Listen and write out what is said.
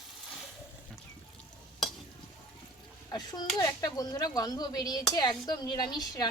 আর সুন্দর একটা বন্ধুরা গন্ধ বেরিয়েছে, একদম নিরামিষ।